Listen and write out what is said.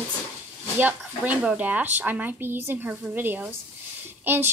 Yuck Rainbow Dash. I might be using her for videos. And she